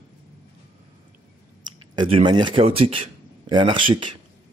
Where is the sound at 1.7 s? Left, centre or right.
Right.